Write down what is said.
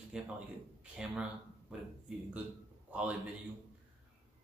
Like a camera with a good quality video.